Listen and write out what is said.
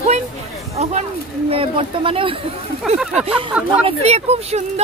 এখন বর্তমানে মনশ্রী খুব সুন্দর।